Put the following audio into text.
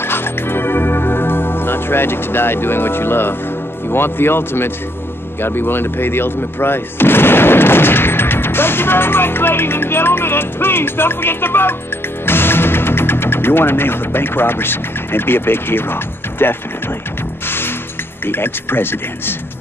It's not tragic to die doing what you love. You want the ultimate, you gotta be willing to pay the ultimate price. Thank you very much, ladies and gentlemen, and please don't forget to vote. You want to nail the bank robbers and be a big hero? Definitely. The ex-presidents.